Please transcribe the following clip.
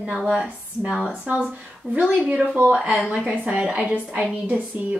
Vanilla smell. It smells really beautiful, and like I said, I need to see